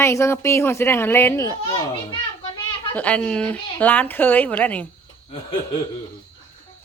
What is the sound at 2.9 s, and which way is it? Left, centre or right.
Speech, centre.